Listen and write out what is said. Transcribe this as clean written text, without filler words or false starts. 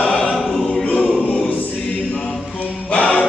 Mpulumutsi.